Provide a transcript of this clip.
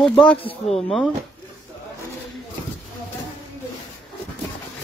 Whole box is full, Mom.